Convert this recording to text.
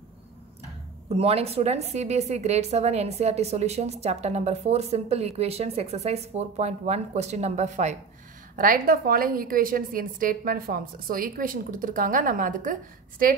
Good morning students, CBSE Grade 7 NCERT Solutions, chapter number 4, Simple Equations, exercise 4.1, question number 5. Write the following equations in statement forms. So equation கொடுத்துருக்காங்க, நம்ம அதுக்கு state